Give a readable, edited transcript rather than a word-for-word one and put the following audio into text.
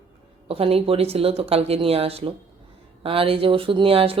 ওখানেই পড়েছিল, তো কালকে নিয়ে আসলো। আর এই যে ওষুধ নিয়ে আসলাম।